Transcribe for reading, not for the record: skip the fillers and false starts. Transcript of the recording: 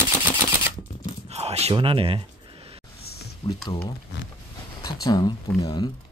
아, 시원하네. 우리 또 탄창 보면.